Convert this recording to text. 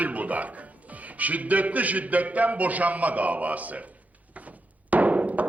Budak. Şiddetli şiddetten boşanma davası.